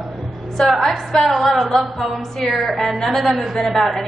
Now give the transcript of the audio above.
So I've spat a lot of love poems here, and none of them have been about any.